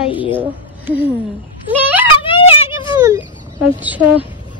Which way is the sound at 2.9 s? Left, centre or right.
Centre.